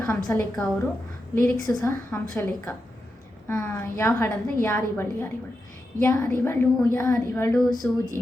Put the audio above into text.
ಹಂಸಲೇಖ ಅವರು, ಲಿರಿಕ್ಸು ಸಹ ಹಂಸಲೇಖ. ಯಾವ ಹಾಡಂದರೆ ಯಾರಿವಳು ಯಾರಿವಳು ಯಾರಿವಳು ಯಾರಿವಳು ಸೂಜಿ.